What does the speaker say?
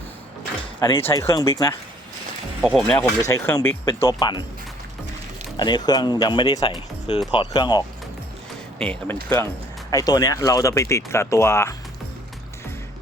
อันนี้ใช้เครื่องบิ๊กนะ ของผมเนี่ยผมจะใช้เครื่องบิ๊กเป็นตัวปั่น อันนี้เครื่องยังไม่ได้ใส่คือถอดเครื่องออก นี่จะเป็นเครื่อง ไอตัวเนี้ยเราจะไปติดกับตัว